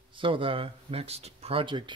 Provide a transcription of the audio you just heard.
So the next project